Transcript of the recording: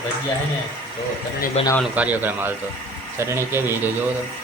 ભજીયા હે ને, તો ચટણી બનાવવાનો કાર્યક્રમ હાલતો. ચટણી કેવી તો જોવો તો.